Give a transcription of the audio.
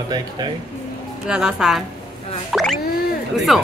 また行きたい。ララさん。嘘。